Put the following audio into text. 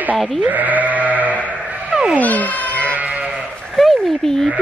Buddy. Hi. Hi, my baby.